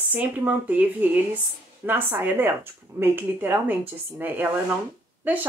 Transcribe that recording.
Sempre manteve eles na saia dela, tipo, meio que literalmente, assim, né? Ela não deixava.